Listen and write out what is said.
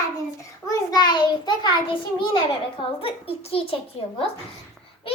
Geldiniz. Bu yüzden birlikte kardeşim yine bebek oldu. İkiyi çekiyoruz.